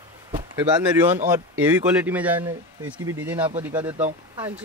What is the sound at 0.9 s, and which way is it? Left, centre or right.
Speech, centre.